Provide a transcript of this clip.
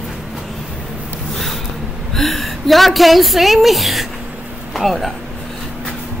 Y'all can't see me? Hold on.